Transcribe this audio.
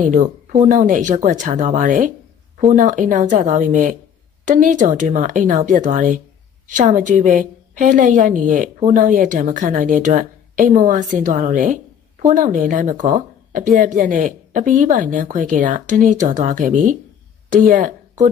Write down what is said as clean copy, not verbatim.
နေလို့ဖိုးနောက်နဲ့ရက်ကွက်ချသွားပါတယ်။ဖိုးနောက်အိမ်အောင်ကျသွားပြီမဲ့တနေ့ကျော်တွင်းမှာအိမ်အောင်ပြတ်သွားတယ်။ရှာမကြွေးပဲဖဲလက်ရိုက်နေတဲ့ဖိုးနောက်ရဲ့တံမခံနိုင်တဲ့အတွက်အိမ်မောကဆင်းသွားတော့တယ်။ဖိုးနောက်လည်းလိုက်မခေါ်အပြက်ပြက်နဲ့အပီးပိုင်လမ်းခွဲခဲ့တာတနေ့ကျော်သွားခဲ့ပြီ။တရက်ကို